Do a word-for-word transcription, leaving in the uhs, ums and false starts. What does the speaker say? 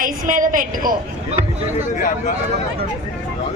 Rice మీద పెట్టుకో.